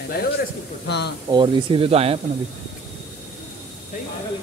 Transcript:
हाँ। और इसी पे तो आए हैं अपन अभी।